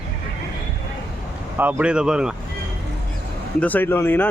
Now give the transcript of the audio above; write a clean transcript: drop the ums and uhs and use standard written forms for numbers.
அப்படியே இதை பாருங்க, இந்த சைடில் வந்தீங்கன்னா.